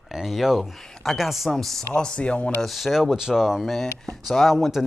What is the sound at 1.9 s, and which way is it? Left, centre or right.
Speech, centre.